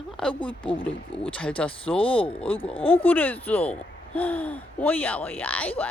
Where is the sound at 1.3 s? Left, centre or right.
Centre.